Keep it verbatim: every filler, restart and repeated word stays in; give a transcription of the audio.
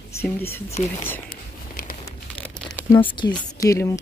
семьдесят девять. Носки с гелем.